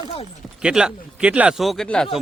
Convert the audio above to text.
કેટલા કેટલા સો, કેટલા સો?